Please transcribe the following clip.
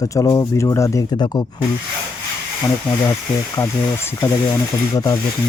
তো চলো ভিডিওটা দেখতে থাকো ফুল, অনেক মজা হচ্ছে, কাজও শেখা যাবে, অনেক অভিজ্ঞতা আসবে। তুমি।